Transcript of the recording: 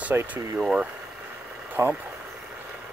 Say to your pump.